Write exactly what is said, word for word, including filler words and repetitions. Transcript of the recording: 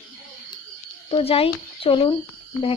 তো যাই, চলুন।